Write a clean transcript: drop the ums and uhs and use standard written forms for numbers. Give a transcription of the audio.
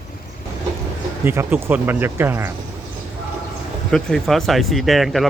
นี่ครับทุกคนบรรยากาศ รถไฟฟ้าสายสีแดงแต่เรา